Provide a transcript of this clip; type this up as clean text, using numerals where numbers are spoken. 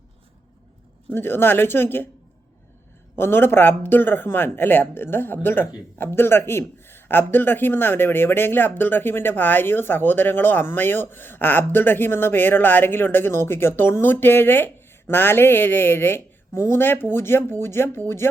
ഒന്ന് ആലോചിച്ച് നോക്കിയേ. ഒന്നുകൂടെ പറ. അബ്ദുൾ റഹ്മാൻ അല്ലേ? എന്താ അബ്ദുൾ റഹീം. അബ്ദുൾ റഹീം എന്നാ അവന്റെ വീട്. എവിടെയെങ്കിലും അബ്ദുൾ റഹീമിന്റെ ഭാര്യയോ സഹോദരങ്ങളോ അമ്മയോ അബ്ദുൾ റഹീം എന്ന പേരുള്ള ആരെങ്കിലും ഉണ്ടെങ്കിൽ നോക്കിക്കോ. 97 477 3000.